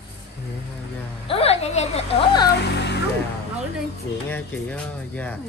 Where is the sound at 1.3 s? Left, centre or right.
Left.